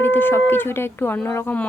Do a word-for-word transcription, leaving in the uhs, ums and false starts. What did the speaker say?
বাড়িতে সব কিছুটা একটু অন্যরকম।